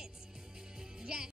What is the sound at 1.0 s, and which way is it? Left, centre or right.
Music, right.